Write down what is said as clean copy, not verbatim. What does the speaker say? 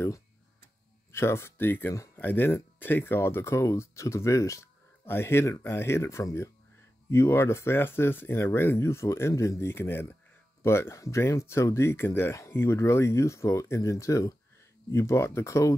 Chuffed Deacon. I didn't take all the coals to the village. I hid it from you. You are the fastest and a really useful engine, Deacon added. But James told Deacon that he was really useful engine too. You brought the coal.